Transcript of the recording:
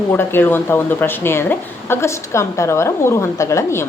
ಕೂಡ ಕೇಳುವಂಥ ಒಂದು ಪ್ರಶ್ನೆ ಅಂದರೆ ಅಗಸ್ಟ್ ಕಾಮ್ಟರ್ ಅವರ ಮೂರು ಹಂತಗಳ ನಿಯಮ.